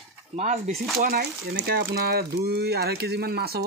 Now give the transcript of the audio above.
মাছ বেছি পোৱা নাই, এনেকৈ আপোনাৰ 2-2.5 কেজিমান মাছ হ'ব।